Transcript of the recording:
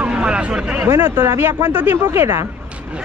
Mala suerte. Bueno, todavía, ¿cuánto tiempo queda?